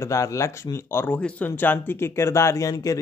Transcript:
किरदार लक्ष्मी और रोहित सुनचांती के किरदार यानी कि।